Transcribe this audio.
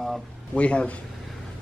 We have.